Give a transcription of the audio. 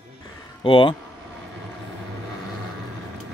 О.